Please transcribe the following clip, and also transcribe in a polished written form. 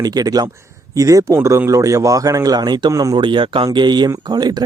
பண்ணி கேட்டுக்கலாம். இதே போன்று உங்களுடைய வாகனங்கள் அனைத்தும் நம்மளுடைய காங்கேயம் காலை.